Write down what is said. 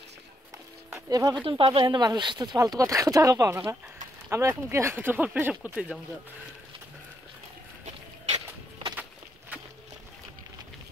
এভাবে তুমি পারবে? এখানে মানুষের সাথে ফালতু কথা কথা পাও না। আমরা এখন গিয়ে তোমার পেশাব করতে যাবো।